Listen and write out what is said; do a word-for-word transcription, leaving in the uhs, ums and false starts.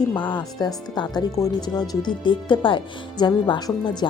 মা আস্তে আস্তে তাড়াতাড়ি করে নিচ্ছে, কারণ যদি দেখতে পায় যে আমি বাসন মাজছি।